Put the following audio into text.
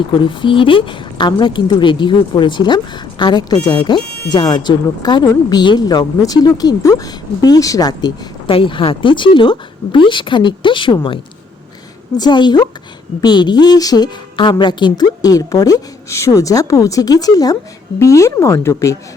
করে ফিরে আমরা কিন্তু রেডি হয়ে পড়েছিলাম আর একটা জায়গায় যাওয়ার জন্য, কারণ বিয়ের লগ্ন ছিল কিন্তু বেশ রাতে, তাই হাতে ছিল বেশ খানিকটা সময়। যাই হোক, বেরিয়ে এসে আমরা কিন্তু এরপরে সোজা পৌঁছে গেছিলাম বিয়ের মণ্ডপে।